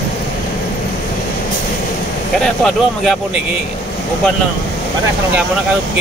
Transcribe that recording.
Kaya ito, duha magyapon ni uban lang. Para sa magyapon na.